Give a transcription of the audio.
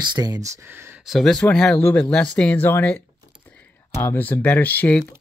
Stains. So this one had a little bit less stains on it. It was in better shape.